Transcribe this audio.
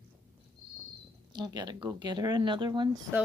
I gotta go get her another one. So.